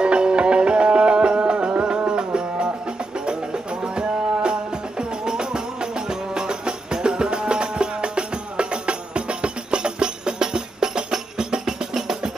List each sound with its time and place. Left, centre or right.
0.0 s music: right
3.9 s music: right